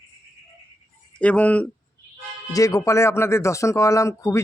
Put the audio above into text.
এবং যে গোপালে আপনাদের দর্শন করালাম খুবই।